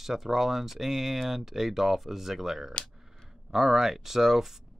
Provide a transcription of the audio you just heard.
Seth Rollins, and a Dolph Ziggler. All right, so